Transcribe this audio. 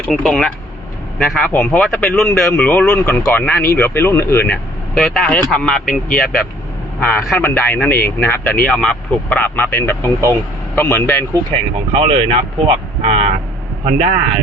ตรงๆแล้ว นะครับผมเพราะว่าถ้าเป็นรุ่นเดิมหรือว่ารุ่นก่อนๆหน้านี้หรือเป็นรุ่นอื่นๆเนี่ยโตโยต้าเขาจะทำมาเป็นเกียร์แบบ ขั้นบันไดนั่นเองนะครับแต่นี้เอามาถูกปรับมาเป็นแบบตรงๆ ก็เหมือนแบรนด์คู่แข่งของเขาเลยนะครับ พวกHonda